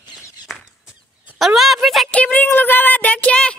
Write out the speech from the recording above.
और वहाँ पीछे कीपरिंग लगा हुआ है, देखिए।